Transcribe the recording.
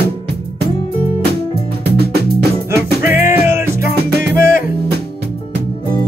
The thrill is gone, baby.